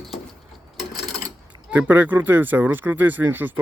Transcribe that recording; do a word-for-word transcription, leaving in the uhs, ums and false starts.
Ти перекрутився, розкрутись в іншу сторону.